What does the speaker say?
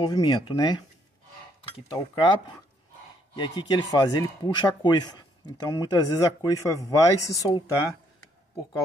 Movimento, né? Aqui está o capo. E aqui que ele faz? Ele puxa a coifa. Então muitas vezes a coifa vai se soltar por causa.